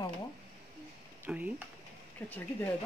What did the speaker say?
هو. Oui. كتعقد هذا.